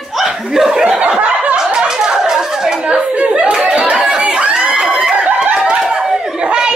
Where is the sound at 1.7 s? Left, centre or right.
Centre.